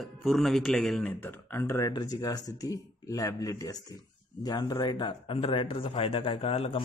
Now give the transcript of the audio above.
पूर्ण विकल्या गेले नाही तर अंडर रायटरची काय असते? ती लायबिलिटी असते. जे अंडर रायटरचा फायदा काय कळाला का?